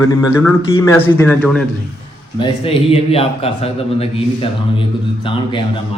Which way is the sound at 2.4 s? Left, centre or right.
Centre.